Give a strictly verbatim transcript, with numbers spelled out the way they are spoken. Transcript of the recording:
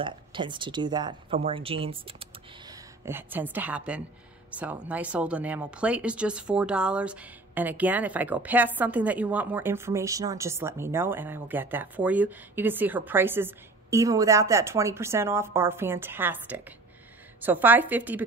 That tends to do that if I'm wearing jeans. It tends to happen. So nice old enamel plate is just four dollars. And again, if I go past something that you want more information on, just let me know and I will get that for you. You can see her prices, even without that twenty percent off, are fantastic. So five fifty.